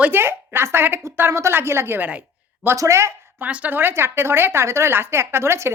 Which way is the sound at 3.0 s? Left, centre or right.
Right.